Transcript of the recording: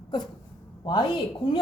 그러니까 Y 공략.